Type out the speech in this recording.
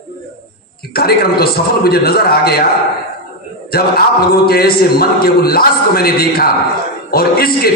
कि कार्यक्रम तो सफल मुझे नजर आ गया जब आप लोगों के ऐसे मन के उल्लास को मैंने देखा और इसके।